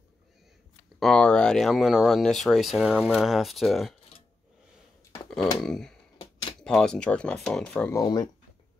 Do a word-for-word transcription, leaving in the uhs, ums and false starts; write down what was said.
Alrighty, I'm gonna run this race and then I'm gonna have to um, pause and charge my phone for a moment.